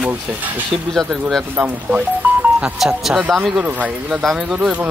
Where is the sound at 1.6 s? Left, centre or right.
Centre.